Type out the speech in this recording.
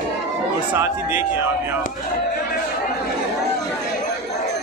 और साथ ही देखिए आप यहाँ।